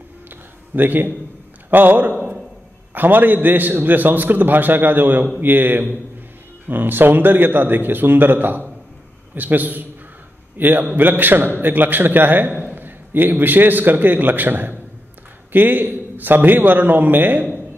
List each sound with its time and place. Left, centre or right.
0.7 s a man's voice: right